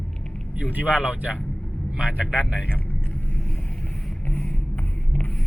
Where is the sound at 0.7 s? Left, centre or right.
Right.